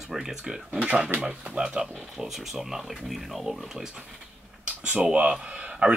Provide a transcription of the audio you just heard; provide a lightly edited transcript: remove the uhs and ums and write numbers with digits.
Where it gets good. I'm gonna try and bring my laptop a little closer so I'm not like leaning all over the place. So I